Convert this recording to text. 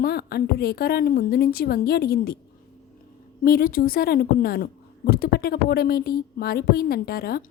అంటూ రేఖారాణి ముందు నుంచి వంగి అడిగింది. మీరు చూశారనుకున్నాను. గుర్తుపట్టకపోవడమేంటి? మారిపోయిందంటారా?